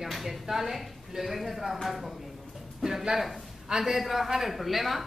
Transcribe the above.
Medioambientales, lo ibais a trabajar conmigo. Pero claro, antes de trabajar el problema,